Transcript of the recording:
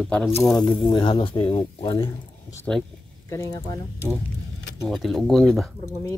Parang ra gid may halos may kuan eh, strike. Kani nga ko ano? Oh, mga tilugon gid ba? Murag.